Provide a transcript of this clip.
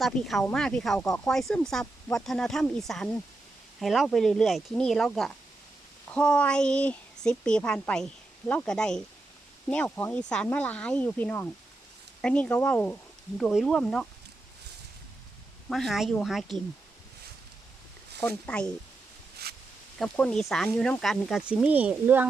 ตาพี่เขามาพี่เขาก็คอยซึมซับวัฒนธรรมอีสาน ให้เล่าไปเรื่อยๆ ที่นี่เราก็ คอย10 ปีผ่านไป เราก็ได้ แนวของอีสานมาหลายอยู่พี่น้อง อันนี้ก็เว้าโดยรวมเนาะ มาหาอยู่หากิน คนไต้ กับคนอีสานอยู่นำกันก็สิมีเรื่อง